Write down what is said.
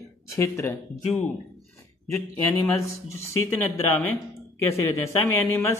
क्षेत्र, जू, जो एनिमल्स जो शीत निद्रा में कैसे रहते हैं। Some animals.